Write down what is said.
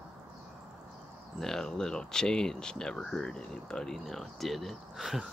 Now, a little change never hurt anybody now, did it?